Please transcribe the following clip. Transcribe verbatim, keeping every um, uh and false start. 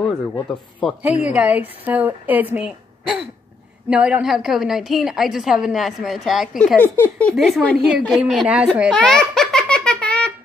Order, what the fuck? Hey, you guys, so it's me. No, I don't have COVID nineteen. I just have an asthma attack because this one here gave me an asthma attack.